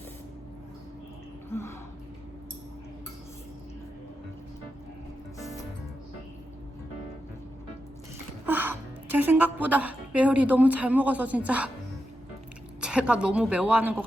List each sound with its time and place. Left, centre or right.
1.5 s music: centre
8.4 s music: centre
9.1 s a woman's voice: centre
12.8 s speech: centre